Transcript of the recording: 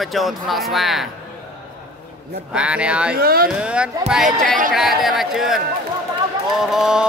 ចូលថ្នាក់ស្វាបាទនេះហើយជឿនបែកចេញក្រៅទៀតបាទជឿនអូហូ។